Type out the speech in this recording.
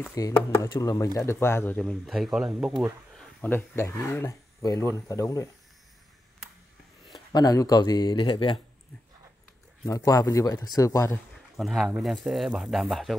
Thiết kế nó nói chung là mình đã được va rồi thì mình thấy có là mình bốc luôn. Còn đây đẩy những cái này về luôn cả đống đấy. Bác nào nhu cầu thì liên hệ với em. Nói qua như vậy thôi, sơ qua thôi. Còn hàng bên em sẽ đảm bảo cho.